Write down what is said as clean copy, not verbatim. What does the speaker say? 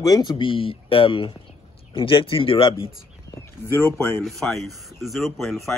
Going to be injecting the rabbit 0.5.